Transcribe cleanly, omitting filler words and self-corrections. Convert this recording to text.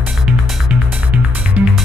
(no speech)